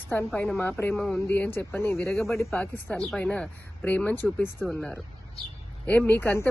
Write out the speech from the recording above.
పాకిస్తాన్ పైన మా ప్రేమ ఉంది అని చెప్పని విరగబడి పాకిస్తాన్ పైన ప్రేమను చూపిస్తూ ఉన్నారు. మీకంత